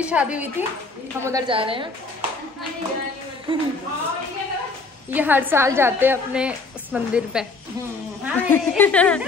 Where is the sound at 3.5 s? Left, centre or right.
Centre.